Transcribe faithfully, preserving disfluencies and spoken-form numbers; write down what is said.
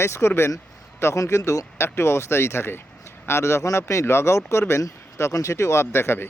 করবেন তখন কিন্তু অ্যাক্টিভ অবস্থায়ই থাকে, আর যখন আপনি লগ আউট করবেন তখন সেটি অফ দেখাবে।